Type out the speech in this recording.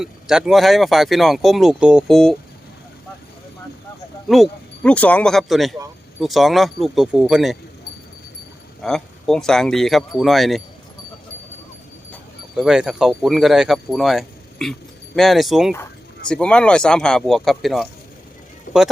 จัดงัวไทยมาฝากพี่น้องโคมลูกตัวผู้ ลูกสองป่ะครับตัวนี้ ลูกสองเนาะลูกตัวผู้เพิ่นนี่ อ่ะโครงสร้างดีครับผู้น้อยนี่ เอาไปไว้ถ้าเขาคุ้นก็ได้ครับผู้น้อย แม่นี่สูงสิประมาณ135บวกครับพี่น้อง เปิด